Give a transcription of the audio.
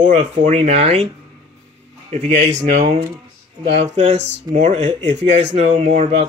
4 of 49. If you guys know about this, more, if you guys know more about